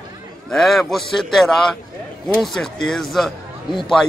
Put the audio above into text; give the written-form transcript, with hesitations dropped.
Né? Você terá, com certeza, um país.